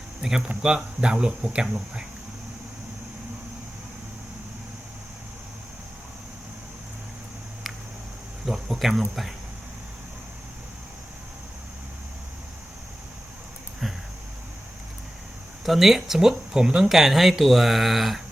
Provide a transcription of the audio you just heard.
นะครับ ผมก็ดาวน์โหลดโปรแกรมลงไป โหลดโปรแกรมลงไป ตอนนี้สมมติผมต้องการให้ตัว